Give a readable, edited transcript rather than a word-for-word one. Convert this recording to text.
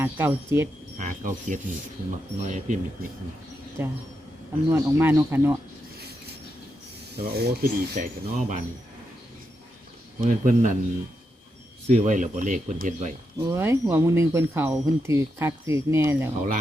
597 597นี่เห็นบ่น้อยพิมพ์นี่นี่ จ้ะคำนวณออกมาเนาะค่ะเนาะ แต่ว่าโอ้คือดีใจกันเนาะบานนี้ว่าแม่นเพิ่นนั่นซื้อไว้แล้วบ่เลขเพิ่นเฮ็ดไว้ โอ้ยหัวมือหนึงเพิ่นเข้าเพิ่นถือคักถือแน่แล้ว เขาล่าง